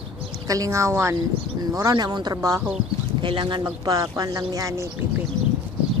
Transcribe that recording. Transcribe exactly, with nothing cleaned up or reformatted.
Kalingawan. Mura na among trabaho. Kailangan magpa kuan lang mi ani pipik.